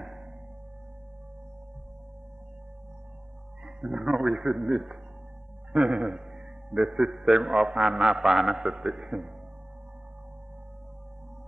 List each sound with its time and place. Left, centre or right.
0.0 s music: centre
3.6 s a man's voice: centre